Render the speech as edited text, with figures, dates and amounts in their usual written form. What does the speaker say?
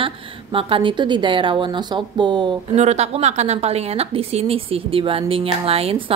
Makan itu di daerah Wonosobo. Menurut aku makanan paling enak di sini sih dibanding yang lain.